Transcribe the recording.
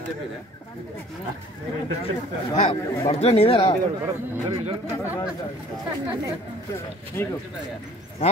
Birthday నీదేనా?